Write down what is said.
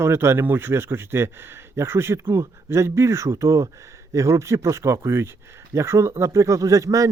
Вони то не можуть вискочити. Якщо сітку взяти більшу, то горобці проскакують. Якщо, наприклад, взяти меншу,